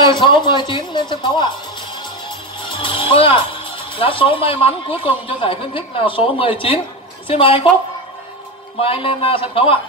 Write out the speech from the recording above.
Số 19 lên sân khấu ạ. Vâng ạ, lá số may mắn cuối cùng cho giải khuyến khích là số 19. Xin mời anh Phúc, mời anh lên sân khấu ạ.